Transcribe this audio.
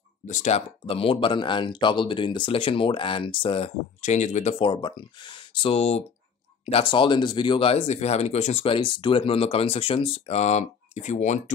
just tap the mode button and toggle between the selection mode and change it with the forward button. So that's all in this video, guys. If you have any questions, queries, do let me know in the comment sections. If you want to